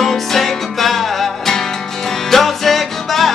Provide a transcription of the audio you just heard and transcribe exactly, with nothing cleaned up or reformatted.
Don't say goodbye. Don't say goodbye.